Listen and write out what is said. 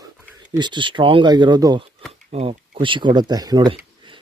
ಇಷ್ಟು ಸ್ಟ್ರಾಂಗ್ ಆಗಿರೋದು ಖುಷಿ ಕೊಡುತ್ತೆ ನೋಡಿ.